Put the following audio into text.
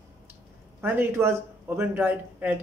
Finally, it was oven dried at